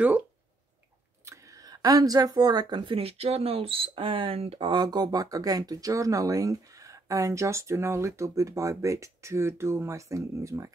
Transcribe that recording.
And therefore I can finish journals and go back again to journaling and just, you know, little bit by bit to do my thing with my